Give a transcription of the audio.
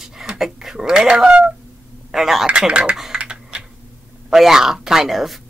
A criminal? Or not a criminal. Well, yeah, kind of.